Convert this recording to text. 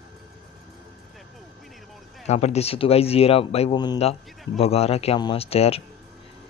यहाँ पर देख सकते हो गाइस ये रहा भाई वो बंदा भगा रहा, क्या मस्त है यार।